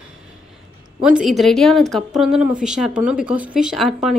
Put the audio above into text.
Once இது ready ஆனதுக்கப்புறம் தான் நம்ம ஃபிஷ் ஆட் பண்ணணும். Because fish add பண்ணி.